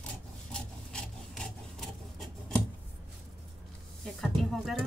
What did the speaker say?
Yakka̱ti hogara.